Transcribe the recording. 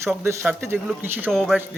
কৃষকদের স্বার্থে যেগুলো কৃষি সমবায়।